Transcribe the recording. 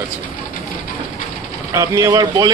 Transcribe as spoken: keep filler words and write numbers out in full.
আছে। আপনি আবার বলেন।